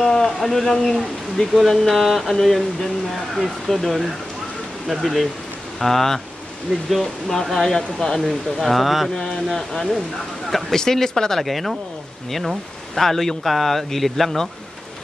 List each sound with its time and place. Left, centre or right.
0.0 s a man's voice: centre
8.2 s speech: centre
9.1 s speech: centre
12.9 s speech: centre